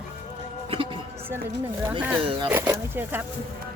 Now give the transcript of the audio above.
สลึง105 ไม่เจอครับ หาไม่เจอครับ